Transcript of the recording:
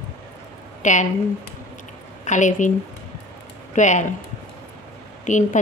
10, 11, 12, 3।